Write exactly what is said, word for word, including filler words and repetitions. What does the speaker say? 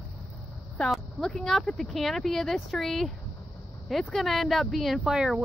So looking up at the canopy of this tree, it's gonna end up being firewood.